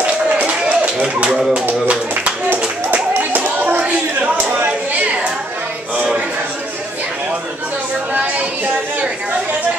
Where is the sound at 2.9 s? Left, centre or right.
Right.